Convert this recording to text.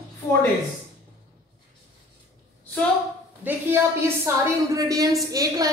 4 days. So देखिए आप ये सारे इंग्रेडिएंट्स एक लाइन।